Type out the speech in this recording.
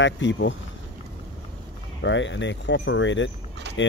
Black people, right? And they incorporate it.